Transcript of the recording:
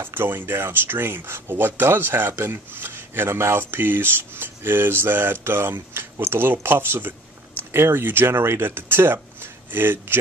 Going downstream. But what does happen in a mouthpiece is that with the little puffs of air you generate at the tip, it